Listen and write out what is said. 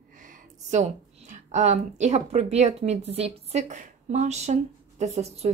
So, ich habe probiert mit 70 Maschen, das ist zu